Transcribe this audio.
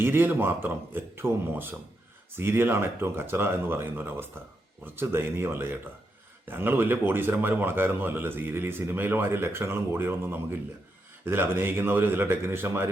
Serial മാത്രം ഏറ്റവും മോശം, സീരിയലാണ് ഏറ്റവും കച്ചറ എന്ന് പറയുന്ന ഒരവസ്ഥ കുറച്ച് ദയനീയമല്ല ചേട്ടാ. ഞങ്ങൾ വലിയ കോടീശ്വരന്മാരും പണക്കാരൊന്നും അല്ലല്ലോ. സീരിയൽ ഈ സിനിമയിലെ മാതിരി ലക്ഷങ്ങളും കോടികളൊന്നും നമുക്കില്ല. ഇതിൽ അഭിനയിക്കുന്നവർ, ഇതിലെ ടെക്നീഷ്യന്മാർ.